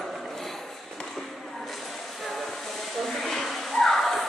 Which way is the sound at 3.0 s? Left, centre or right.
Centre.